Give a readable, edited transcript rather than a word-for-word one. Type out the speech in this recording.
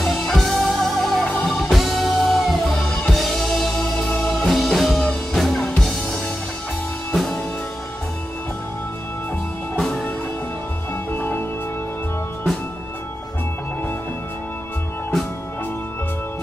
(no speech)